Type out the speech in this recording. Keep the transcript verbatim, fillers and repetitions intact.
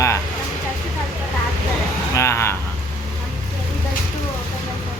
ಹಾಂ. ನಮ್ಮ ಚರ್ಚ್ ಕರ್ಕೊಂಡು ಹಾಕ್ತಾರೆ. ಹಾಂ ಹಾಂ ಹಾಂ. ನಮ್ಮ ಕೈಲಿದ್ದಷ್ಟು.